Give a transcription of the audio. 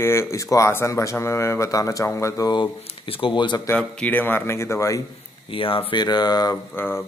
इसको आसान भाषा में मैं बताना चाहूँगा तो इसको बोल सकते हैं आप कीड़े मारने की दवाई, या फिर।